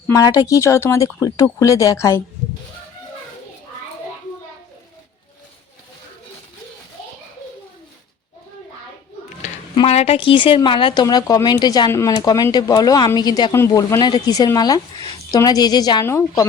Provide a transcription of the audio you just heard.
মালাটা কি চলো তোমাদের একটু খুলে দেখাই। মালাটা কিসের মালা তোমরা কমেন্টে বলো, আমি কিন্তু এখন বলবো না এটা কিসের মালা। তোমরা যে যে জানো।